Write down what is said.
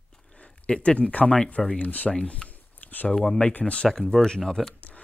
It didn't come out very insane, so I'm making a second version of it.